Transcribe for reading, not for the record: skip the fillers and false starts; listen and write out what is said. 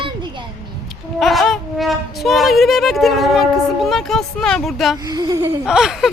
Ben de gelmeyeyim. Aa, Tuana yürü beraber gidelim o zaman kızım. Bunlar kalsınlar burada.